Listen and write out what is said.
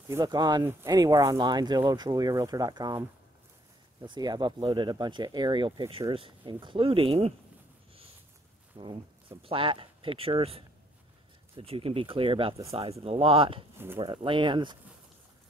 If you look on anywhere online, Zillow, Trulia, Realtor.com, you'll see I've uploaded a bunch of aerial pictures, including some plat pictures, so that you can be clear about the size of the lot and where it lands.